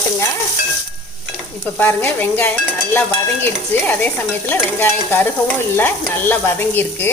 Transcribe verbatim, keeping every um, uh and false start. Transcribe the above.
இப்போ பாருங்கள், வெங்காயம் நல்லா வதங்கிடுச்சு. அதே சமயத்தில் வெங்காயம் கருகவும் இல்லை, நல்லா வதங்கியிருக்கு.